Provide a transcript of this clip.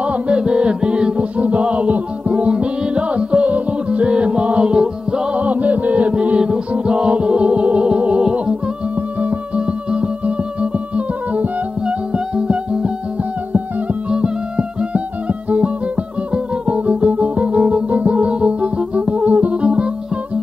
Mene bi dušu dalo, u miljasto luče malo, za mene bi dušu dalo.